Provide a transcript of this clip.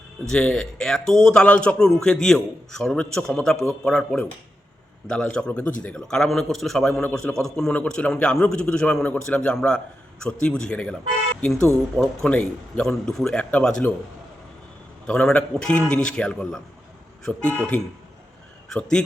যে এত দালাল চক্র রুখে দিয়েও, সর্বোচ্চ ক্ষমতা প্রয়োগ করার পরেও দালাল চক্র কিন্তু জিতে গেল। কারা মনে করছিল? সবাই মনে করছিল, কতক্ষণ মনে করছিল, এমনকি আমিও কিছু কিছু সময় মনে করছিলাম যে আমরা সত্যিই বুঝি হেরে গেলাম। কিন্তু পরক্ষণেই যখন দুপুর 1টা বাজলো, তখন আমরা একটা কঠিন জিনিস খেয়াল করলাম, সত্যিই কঠিন, সত্যিই।